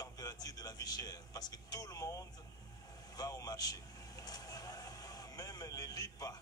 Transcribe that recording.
Température de la vie chère, parce que tout le monde va au marché. Même les lipa.